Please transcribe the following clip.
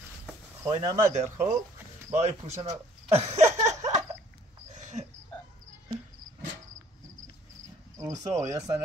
خوی نمدر، خب؟ با ای پوشن. اوسو، یه سنه.